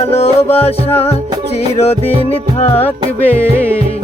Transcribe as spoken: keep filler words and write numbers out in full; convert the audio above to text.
ভালোবাসা চিরদিন থাকবে।